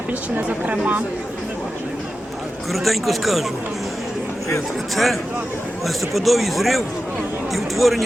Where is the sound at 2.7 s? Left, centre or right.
Centre.